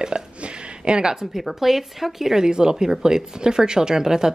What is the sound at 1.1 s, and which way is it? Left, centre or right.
Speech, centre.